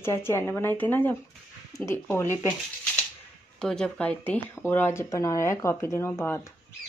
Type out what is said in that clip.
चाची ने बनाई थी ना जब होली पे, तो जब खाई थी, और आज बना रहा है काफ़ी दिनों बाद।